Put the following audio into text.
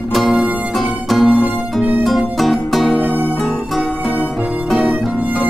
(no speech)